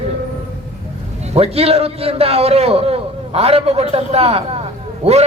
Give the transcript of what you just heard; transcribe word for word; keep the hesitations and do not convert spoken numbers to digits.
ವಕೀಲ ವೃತ್ತಿಯಿಂದ ಅವರು ಆರಂಭಗೊಂಡಂತ ಹೋರಾಟ.